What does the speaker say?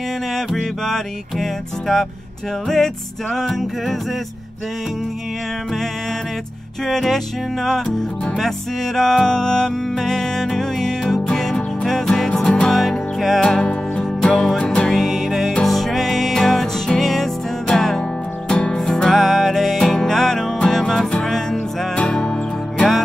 And everybody can't stop till it's done, 'cause this thing here, man, it's traditional. Mess it all up, man, who you kidding? 'Cause it's Mudcat going 3 days straight, yo, cheers to that. Friday night, where my friends at? Got